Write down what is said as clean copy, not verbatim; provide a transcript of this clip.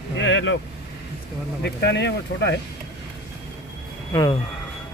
ये है लोग, दिखता नहीं है, वो छोटा है। हाँ।